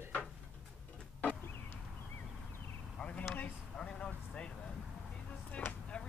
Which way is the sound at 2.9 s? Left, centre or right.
Centre.